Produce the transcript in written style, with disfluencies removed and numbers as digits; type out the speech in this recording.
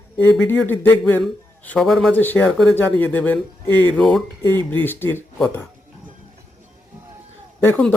এই ভিডিওটি দেখবেন, সবার মাঝে শেয়ার করে জানিয়ে দেবেন এই রোড, এই ব্রিজটির কথা। দেখুন।